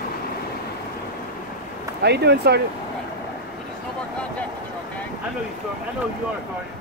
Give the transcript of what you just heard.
How you doing, Sergeant? There's no more contact with her, okay? I know you, Sergeant. I know you are, Sergeant.